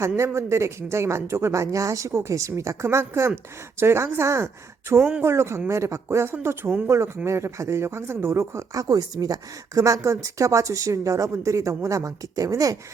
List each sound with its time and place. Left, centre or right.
0.3 s a woman's voice: right
4.9 s speech: centre
5.2 s speech: right
8.7 s a woman's voice: right